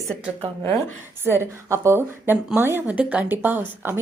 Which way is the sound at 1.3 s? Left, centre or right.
Right.